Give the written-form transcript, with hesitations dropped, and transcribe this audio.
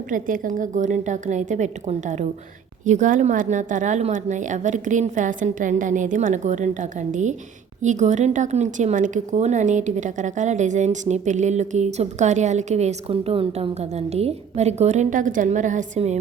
ప్రత్యేకంగా గోరింటాకును అయితే పెట్టుకుంటారు. యుగాలు మారినా తరాలు మారినా ever green fashion trend అనేది మన గోరింటాకు అండి. ఈ గోరింటాకు నుంచి మనకి కోన్ అనేటివి రకరకాల డిజైన్స్ని పెళ్ళిళ్ళకి శుభకార్యాలకి వేసుకుంటూ ఉంటాం కదండి. మరి గోరింటాకు జన్మ రహస్యం.